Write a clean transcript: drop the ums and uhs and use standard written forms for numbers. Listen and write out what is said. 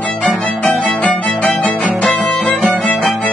(no speech)